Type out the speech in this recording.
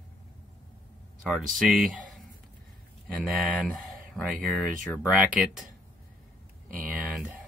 It's hard to see. And then right here is your bracket, and